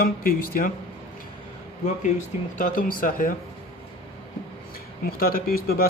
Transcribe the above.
پێویستیان دووەم پێویستی مختاتە و مساحەیە. مختاتە پێویست بە.